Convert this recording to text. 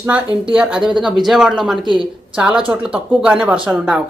కృష్ణా, ఎన్టీఆర్, అదేవిధంగా విజయవాడలో మనకి చాలా చోట్ల తక్కువగానే వర్షాలు ఉండే అవకాశం.